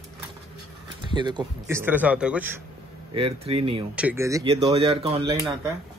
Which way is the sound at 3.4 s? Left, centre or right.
Centre.